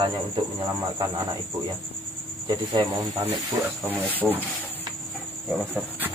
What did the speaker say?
Hanya untuk menyelamatkan anak ibu ya. Jadi saya mohon pamit, Bu. Assalamualaikum. Ya, Master.